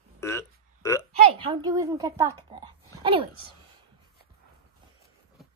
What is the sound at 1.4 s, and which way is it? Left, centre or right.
A woman's voice, centre.